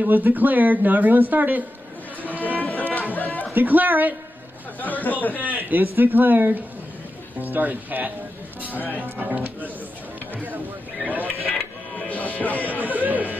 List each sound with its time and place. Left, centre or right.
0.0 s speech: right
2.6 s music: left
3.5 s speech: right
4.7 s speech: left
5.6 s speech: right
12.1 s music: left
12.6 s speech: right